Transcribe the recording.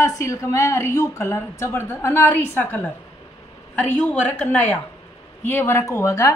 Silk में और you colour जबरदस्त अनारी सा कलर और you work नया, ये वर्क होगा।